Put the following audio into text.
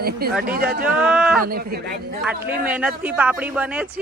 હટી જજો. આટલી મહેનતથી પાપડી બને છે.